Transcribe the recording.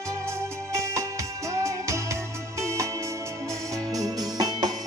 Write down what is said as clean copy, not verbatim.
Kowe dadi pilihanku.